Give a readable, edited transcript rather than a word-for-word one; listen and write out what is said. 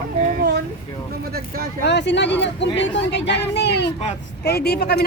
Sinabi niya, kumpleto kay Jaime ni. Kay di pa kami.